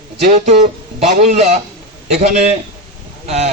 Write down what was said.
যেহেতু বাবুলদা এখানে।